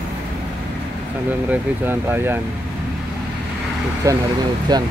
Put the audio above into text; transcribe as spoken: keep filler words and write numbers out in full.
Sambil mereview jalan raya nih. Hujan, harinya hujan.